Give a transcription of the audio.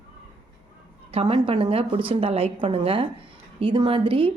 Comment பண்ணுங்கள், பிடிச்சிருந்தா like பண்ணுங்கள். இது மாதிரி.